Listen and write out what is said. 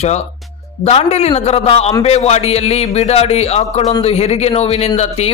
ದಾಂಡೇಲಿ ನಗರದ ಅಂಬೇವಾಡಿಯಲ್ಲಿ ಬಿಡಾಡಿ ಆಕಳೊಂದು ಹೆರಿಗೆ ನೋವಿನಿಂದ.